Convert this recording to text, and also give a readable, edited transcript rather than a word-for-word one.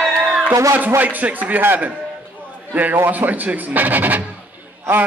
Go watch White Chicks if you haven't. Yeah, go watch White Chicks. All right.